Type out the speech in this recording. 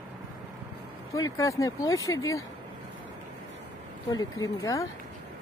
То ли Красной площади, то ли Кремля.